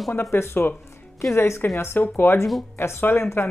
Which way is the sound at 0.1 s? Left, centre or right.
Left.